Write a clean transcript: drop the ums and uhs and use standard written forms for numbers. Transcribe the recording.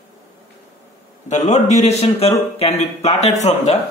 The load duration curve can be plotted from the